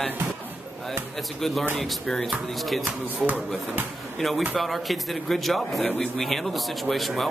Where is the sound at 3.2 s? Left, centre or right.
Right.